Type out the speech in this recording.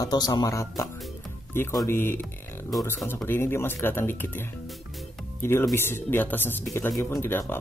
Atau sama rata. Jadi kalau diluruskan seperti ini dia masih kelihatan dikit ya. Jadi lebih di atasnya sedikit lagi pun tidak apa-apa.